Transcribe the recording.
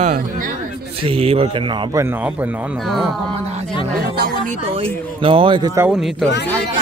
Sí, porque no, pues no, pues no, no, no. Está bonito hoy. No, es que está bonito.